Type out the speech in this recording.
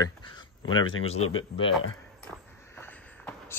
When everything was a little bit bare.